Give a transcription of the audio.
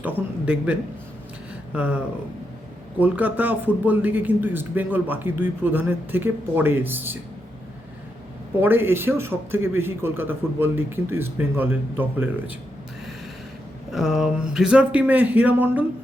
তখন দেখবেন কলকাতা ফুটবল লিগে কিন্তু ইস্টবেঙ্গল বাকি দুই প্রধানের থেকে পরে এসছে। পরে এসেও সব থেকে বেশি কলকাতা ফুটবল লিগ কিন্তু ইস্টবেঙ্গলের দখলে রয়েছে। রিজার্ভ টিমে হীরা মণ্ডল।